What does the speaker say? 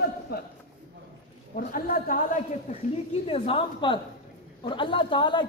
पर और अल्लाह ताला के तख्लीकी निज़ाम पर और अल्लाह ताला।